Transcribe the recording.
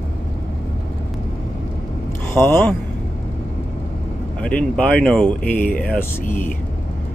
Huh? I didn't buy no ASE.